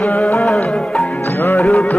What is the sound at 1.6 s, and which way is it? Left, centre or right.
Music, centre.